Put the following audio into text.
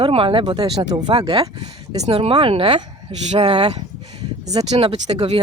Normalne, bo dajesz na to uwagę, to jest normalne, że zaczyna być tego